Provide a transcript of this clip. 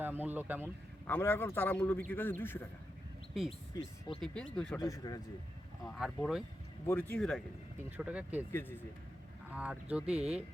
মূল্য কেমন? আমরা এখন চারা মূল্য বিক্রি করছি 200 টাকা পিস? পিস। প্রতি পিস 200 টাকা। 200 টাকা, জি। আর বড়ই? বড়ি 300 টাকা কেজি। 300 টাকা কেজি। কেজি, জি। আর যদি